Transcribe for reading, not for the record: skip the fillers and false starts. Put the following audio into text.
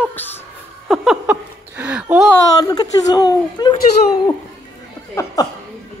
Looks. Oh, look at you all. Look at you all.